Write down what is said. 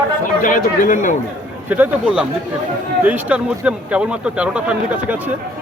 সব জায়গায় তো গেলেন না উনি। সেটাই তো বললাম যে 23টার মধ্যে কেবলমাত্র 13টা ফ্যামিলির কাছে গেছে।